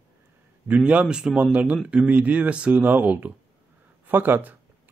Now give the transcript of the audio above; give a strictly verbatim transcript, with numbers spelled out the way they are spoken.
Dünya Müslümanlarının ümidi ve sığınağı oldu. Fakat